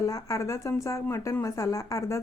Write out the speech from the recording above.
अर्धा चमचा मटन मसाला, अर्धा.